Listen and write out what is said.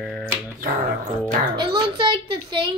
That's pretty cool. It looks like the thing.